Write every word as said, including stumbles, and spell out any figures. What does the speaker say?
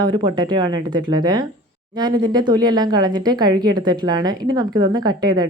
ഒരു പൊട്ടറ്റോ ആണ് എടുത്തിട്ടുള്ളത്. ഞാനിതിന്റെ തൊലിയെല്ലാം കളഞ്ഞിട്ട് കഴുകിയെടുത്തിട്ടുള്ളതാണ്. ഇനി നമുക്കിതൊന്ന് കട്ട് ചെയ്തെടുക്കാം.